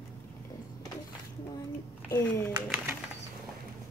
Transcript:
This one is.